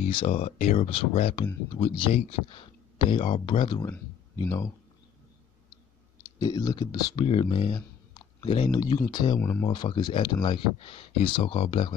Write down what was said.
These Arabs rapping with Jake, they are brethren, you know. Look at the spirit, man. It ain't no, you can tell when a motherfucker's acting like he's so-called black.